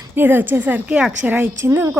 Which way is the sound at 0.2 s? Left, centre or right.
Right.